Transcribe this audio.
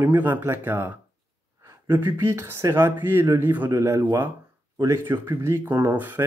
Le mur un placard. Le pupitre sert à appuyer le livre de la loi. Aux lectures publiques, on en fait.